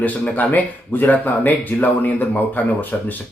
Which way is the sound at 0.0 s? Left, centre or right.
Left.